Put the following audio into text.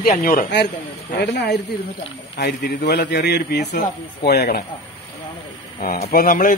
500. 1500. തേർഡിന് 1250. 1000. ഇതുപോലെ ചെറിയൊരു പീസ് പോയേക്കണേ. അപ്പൊ നമ്മൾ.